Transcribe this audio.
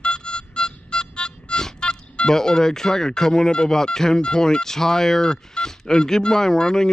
But what I expected, coming up about 10 points higher. And keep in mind, running